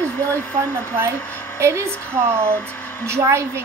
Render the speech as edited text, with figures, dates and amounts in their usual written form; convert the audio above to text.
It's really fun to play. It is called Driving.